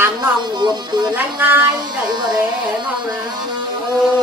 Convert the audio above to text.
ꞌnọng ꞌhuôm pưa ꞌláng ꞌngai đảy báu đé ꞌnọng ꞌnớ.